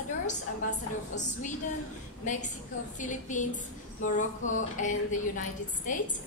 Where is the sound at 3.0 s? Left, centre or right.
Left.